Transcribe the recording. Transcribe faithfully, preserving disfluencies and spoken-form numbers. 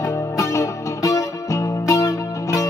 (no speech)